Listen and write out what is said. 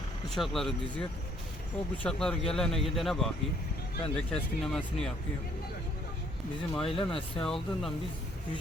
Bıçakları diziyor. O bıçakları gelene gidene bakıyor. Ben de keskinlemesini yapıyorum. Bizim aile mesleği olduğundan biz.